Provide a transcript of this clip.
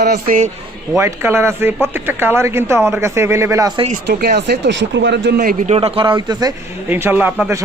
আছে, white colour আছে, প্রত্যেকটা কালারে কিন্তু আমাদের কাছে অ্যাভেলেবেল আছে, স্টকে আছে। তো শুক্রবারের জন্য এই ভিডিওটা করা হইতেছে। ইনশাল্লাহ আপনাদের।